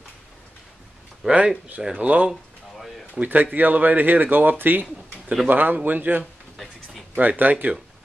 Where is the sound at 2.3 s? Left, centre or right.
Centre.